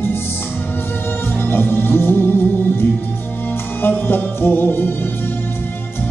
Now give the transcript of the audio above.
Ang guhit at takbo.